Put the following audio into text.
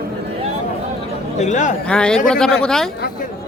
এগুলা? হ্যাঁ, এগুলো যাবে কোথায়?